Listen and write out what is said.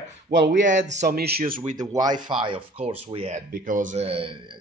Well, we had some issues with the Wi-Fi, of course we had, because